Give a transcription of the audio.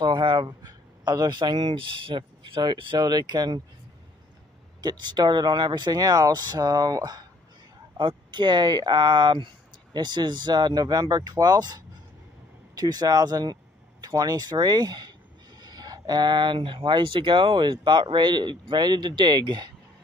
Have other things so they can get started on everything else. So, okay, this is November 12th, 2023, and Ways to Go is about ready to dig.